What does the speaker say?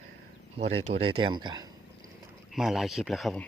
บ่ได้ตัวได้แต้มกะมาหลายคลิปแล้วครับผม